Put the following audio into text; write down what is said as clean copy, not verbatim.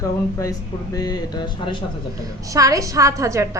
Discount price পড়বে এটা 7,500 টাকা। 7,500।